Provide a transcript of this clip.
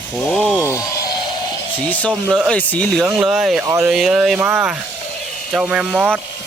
โอ้ สีส้มเลย เอ้ย สีเหลืองเลยออเลยมา เจ้าแมมมอส